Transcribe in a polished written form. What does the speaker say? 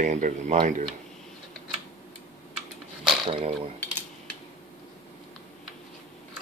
Better than mine do. Let's try another one.